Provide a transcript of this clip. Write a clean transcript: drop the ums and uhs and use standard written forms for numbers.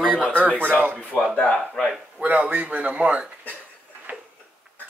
Leave the earth without before I die, right? Without leaving a mark.